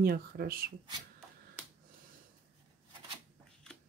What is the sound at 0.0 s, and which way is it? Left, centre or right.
Speech, right.